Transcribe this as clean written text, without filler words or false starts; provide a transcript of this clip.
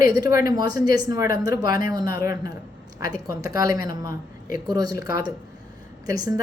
ఎదుటివాడిని మోసం చేసిన వాడు అందరూ బాగానే ఉన్నారు అంటున్నారు. అది కొంతకాలమేనమ్మా, ఎక్కువ రోజులు కాదు. తెలిసిందా?